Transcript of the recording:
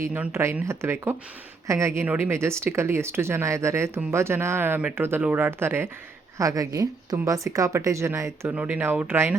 ಇನ್ನೊಂದು ಟ್ರೈನ್ ಹತ್ತಬೇಕು. ಹಾಗಾಗಿ ನೋಡಿ, ಮೆಜೆಸ್ಟಿಕಲ್ಲಿ ಎಷ್ಟು ಜನ ಇದ್ದಾರೆ. ತುಂಬ ಜನ ಮೆಟ್ರೋದಲ್ಲಿ ಓಡಾಡ್ತಾರೆ. ಹಾಗಾಗಿ ತುಂಬ ಸಿಕ್ಕಾಪಟ್ಟೆ ಜನ ಇತ್ತು. ನೋಡಿ, ನಾವು ಟ್ರೈನ್.